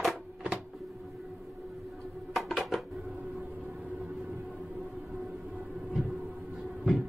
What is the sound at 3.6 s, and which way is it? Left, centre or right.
Vehicle, centre.